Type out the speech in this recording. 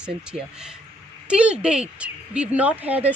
Here. Till date, we've not had a